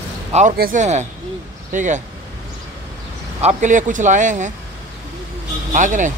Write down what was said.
और कैसे हैं? ठीक है, आपके लिए कुछ लाए हैं। हाँ कि नहीं?